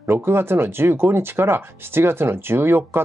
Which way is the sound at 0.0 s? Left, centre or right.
Right.